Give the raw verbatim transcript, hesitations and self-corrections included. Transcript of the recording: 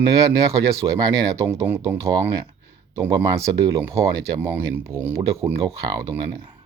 เนื้อเนื้อเขาจะสวยมากเนี่ยนะตรงตรงตรงท้องเนี่ย ตรงประมาณสะดือหลวงพ่อเนี่ยจะมองเห็นผงพุทธคุณขาวๆตรงนั้นนะ